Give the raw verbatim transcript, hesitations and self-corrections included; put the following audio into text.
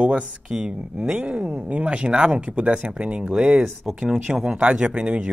Que nem imaginavam que pudessem aprender inglês ou que não tinham vontade de aprender o idioma.